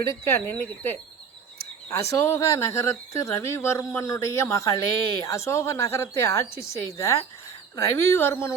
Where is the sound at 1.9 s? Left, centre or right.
Left.